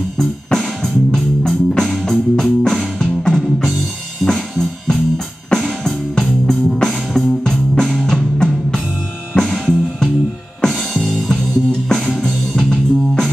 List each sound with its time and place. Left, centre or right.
0.2 s music: centre
7.7 s music: centre